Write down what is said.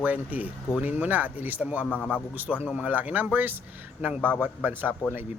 20. Kunin mo na at ilista mo ang mga magugustuhan mong mga lucky numbers ng bawat bansa po na ibibigay.